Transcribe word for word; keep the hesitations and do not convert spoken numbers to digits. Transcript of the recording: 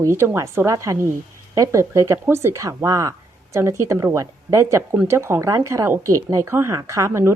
ยจังหวัดสุราษฎร์ธานี ได้เปิดเผยกับผู้สื่อข่าวว่า เจ้าหน้าที่ตำรวจได้จับกุมเจ้าของร้านคาราโอเกะในข้อหาค้ามนุษย์